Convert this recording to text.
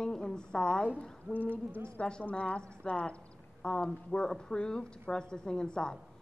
Inside, we needed these special masks that were approved for us to sing inside.